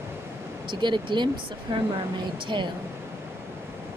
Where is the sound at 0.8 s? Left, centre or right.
Right.